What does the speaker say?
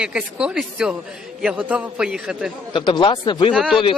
Якась користь цього, я готова поїхати. Тобто, власне, ви готові.